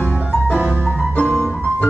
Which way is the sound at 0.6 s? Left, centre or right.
Right.